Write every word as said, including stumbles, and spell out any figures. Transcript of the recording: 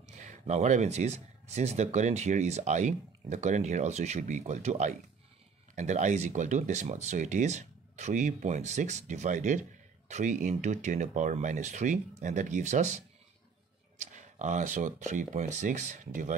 Now what happens is, since the current here is I, the current here also should be equal to I, and that I is equal to this much. So it is three point six divided three into ten to the power minus three, and that gives us uh, so three point six divided.